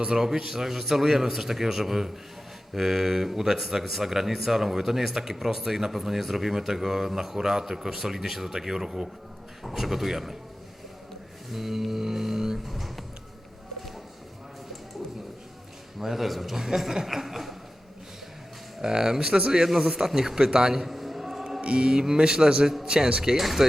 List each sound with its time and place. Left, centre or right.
0.2 s speech: centre
11.5 s music: centre
12.6 s music: centre
16.0 s speech: centre
17.2 s a sound: centre
18.8 s speech: centre
20.8 s a sound: centre
21.6 s speech: right
23.4 s a sound: centre